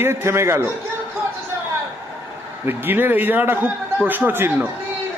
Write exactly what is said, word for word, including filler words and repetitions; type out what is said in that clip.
থেমে গেল। গিলের এই জায়গাটা খুব প্রশ্নচিহ্ন।